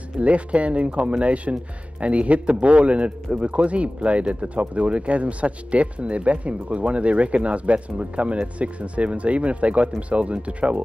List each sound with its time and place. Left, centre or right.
0.2 s speech: right